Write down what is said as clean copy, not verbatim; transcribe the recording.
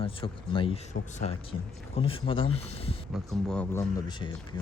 Çok naif, çok sakin. Konuşmadan bakın bu ablam da bir şey yapıyor.